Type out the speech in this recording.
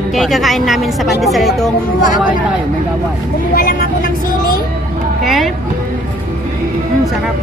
Kaya kakain namin sa pandesal itong Gawain tayo, may gawain. Kumuha lang ako ng sili. Okay? Sarap.